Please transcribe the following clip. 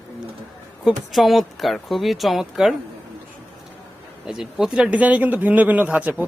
খুব চমৎকার, খুবই চমৎকার। এই যে প্রতিটা ডিজাইনই কিন্তু ভিন্ন ভিন্ন ধাঁচে।